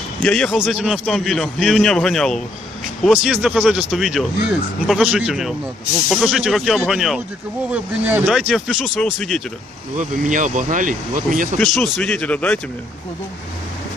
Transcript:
Я ехал за этим автомобилем и не обгонял его. У вас есть доказательства видео? Есть. Ну покажите мне его. Надо? Ну, покажите, как я обгонял. Люди, кого вы обгоняли? Дайте я впишу своего свидетеля. Вы бы меня обогнали, вот меня Впишу свидетеля, дайте мне. Какой дом?